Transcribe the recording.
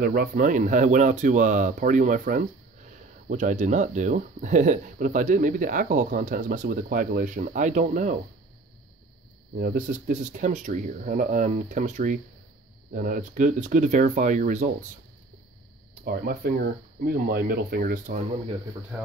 A rough night and I went out to party with my friends, which I did not do. But if I did, maybe the alcohol content is messing with the coagulation. I don't know. You know, this is chemistry here, and chemistry, and it's good to verify your results. All right, my finger, I'm using my middle finger this time. Let me get a paper towel.